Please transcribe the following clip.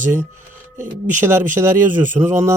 Bir şeyler bir şeyler yazıyorsunuz. Ondan